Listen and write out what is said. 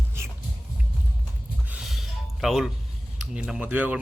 ರಾಹುಲ್, ನಿನ್ನ ಮದುವೆಗಳು.